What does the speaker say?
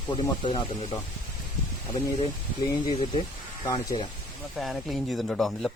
പൊടി മൊത്തം ഇതിനകത്തുണ്ട് കേട്ടോ. അപ്പം ഇനി ഇത് ക്ലീൻ ചെയ്തിട്ട് കാണിച്ചു തരാം. നമ്മളെ ഫാന് ക്ലീൻ ചെയ്തിട്ടുണ്ട് കേട്ടോ. ഇതിലെ.